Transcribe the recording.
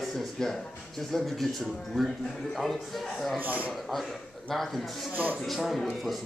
Sense guy. Just let me get to the. Now I can start to trying to look for some.